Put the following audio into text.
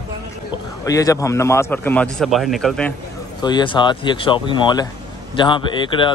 और ये जब हम नमाज़ पढ़ के मस्जिद से बाहर निकलते हैं तो ये साथ ही एक शॉपिंग मॉल है जहाँ पे 1 रियाल।